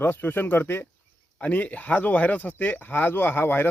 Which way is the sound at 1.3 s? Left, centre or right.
Centre.